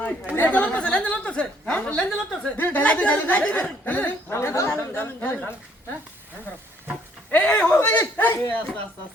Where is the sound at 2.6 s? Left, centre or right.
Left.